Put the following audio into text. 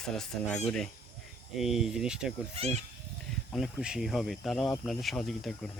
রাস্তা না ঘুরে এই জিনিসটা করতে অনেক খুশি হবে, তারাও আপনাদের সহযোগিতা করবে।